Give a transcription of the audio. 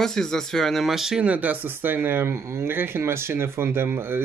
Was ist das für eine Maschine? Das ist eine Rechenmaschine von dem